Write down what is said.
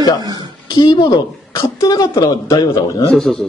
いや、キーボード買ってなかったら大丈夫だかもしれない。そうそうそう。